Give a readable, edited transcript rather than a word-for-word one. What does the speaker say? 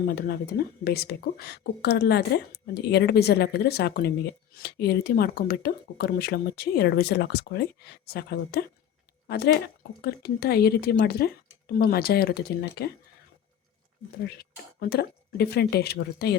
ಮಾತ್ರ ನಾವು ಇದನ್ನು ಬೇಯಿಸಬೇಕು. ಕುಕ್ಕರಲ್ಲಾದರೆ ಒಂದು 2 ವಿಸಲ್ ಹಾಕಿದರೆ ಸಾಕು ನಿಮಗೆ. ಈ ರೀತಿ ಮಾಡ್ಕೊಂಬಿಟ್ಟು ಕುಕ್ಕರ್ ಮುಚ್ಚಳ ಮುಚ್ಚಿ 2 ವಿಸಲ್ ಹಾಕಿಸ್ಕೊಳ್ಳಿ, ಸಾಕಾಗುತ್ತೆ. ಆದರೆ ಕುಕ್ಕರ್ಗಿಂತ ಈ ರೀತಿ ಮಾಡಿದ್ರೆ ತುಂಬ ಮಜಾ ಇರುತ್ತೆ ತಿನ್ನೋಕ್ಕೆ, ಒಂಥರ ಡಿಫ್ರೆಂಟ್ ಟೇಸ್ಟ್ ಬರುತ್ತೆ.